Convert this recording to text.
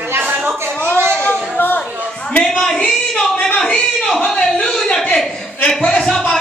Me imagino, aleluya, que después de esa